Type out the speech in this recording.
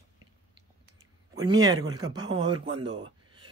O el miércoles, capaz, vamos a ver cuándo.